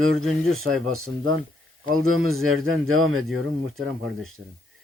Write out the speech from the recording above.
4. sayfasından kaldığımız yerden devam ediyorum muhterem kardeşlerim.